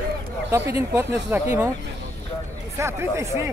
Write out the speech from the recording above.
Tá pedindo quanto nesses aqui, irmão? Isso é 35.